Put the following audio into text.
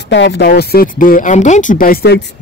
Staff that was set there. I'm going to bisect.